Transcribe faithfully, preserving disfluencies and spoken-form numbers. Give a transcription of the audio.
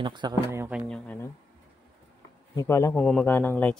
Sinaksak ko na yung kanyang ano. Hindi ko alam kung gumagana ang lights.